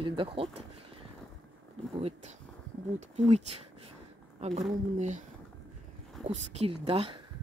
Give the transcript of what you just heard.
Ледоход. Будут плыть огромные куски льда.